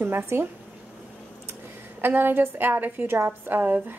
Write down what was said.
Messy. And then I just add a few drops of